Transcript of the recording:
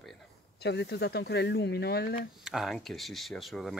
Cioè avete usato ancora il luminol? Anche, sì, assolutamente.